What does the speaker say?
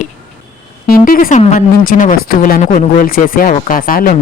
ఇంటికి సంబంధించిన వస్తువులను కొనుగోలు చేసే అవకాశాలు.